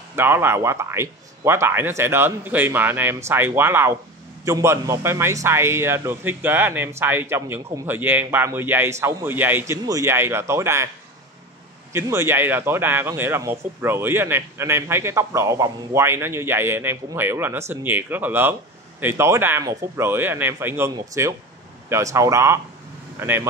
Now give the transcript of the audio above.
Đó là quá tải. Quá tải nó sẽ đến khi mà anh em xay quá lâu. Trung bình một cái máy xay được thiết kế anh em xay trong những khung thời gian 30 giây, 60 giây, 90 giây là tối đa. 90 giây là tối đa, có nghĩa là 1 phút rưỡi anh em. Anh em thấy cái tốc độ vòng quay nó như vậy thì anh em cũng hiểu là nó sinh nhiệt rất là lớn. Thì tối đa 1 phút rưỡi anh em phải ngưng một xíu, rồi sau đó anh em.